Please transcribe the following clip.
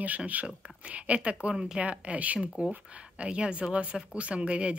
Шиншилка. Это корм для щенков. Я взяла со вкусом говядины.